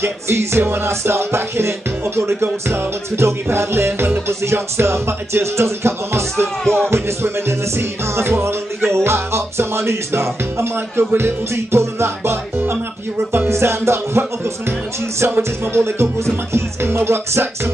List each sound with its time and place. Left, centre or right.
0.0 s music: right
6.4 s speech: centre
6.9 s music: right